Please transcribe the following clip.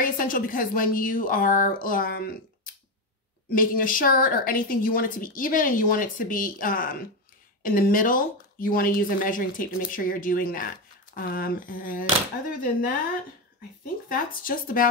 Essential because when you are making a shirt or anything, you want it to be even and you want it to be in the middle. You want to use a measuring tape to make sure you're doing that. And other than that, I think that's just about